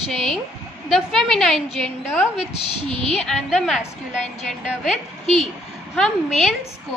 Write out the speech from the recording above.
The feminine gender with she and the masculine gender with he. हम mails को।